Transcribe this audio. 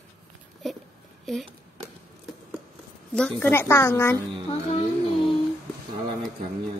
Loh, kena tangan. Salah megangnya.